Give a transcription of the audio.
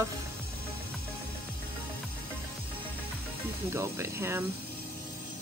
You can go a bit ham.